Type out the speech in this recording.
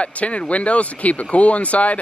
Tinted windows to keep it cool inside.